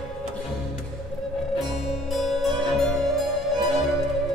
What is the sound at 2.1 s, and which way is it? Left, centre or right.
Music, centre.